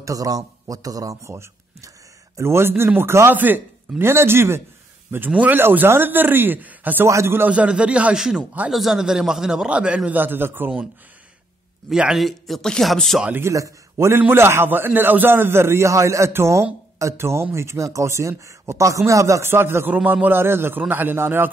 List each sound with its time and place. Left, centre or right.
0.0 s a man's voice: right
5.3 s a man's voice: right
7.1 s a man's voice: right
7.4 s speech: centre
10.1 s a man's voice: right
11.9 s speech: centre
13.5 s a man's voice: right